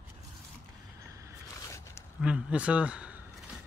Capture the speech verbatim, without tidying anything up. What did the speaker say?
Miren, esa.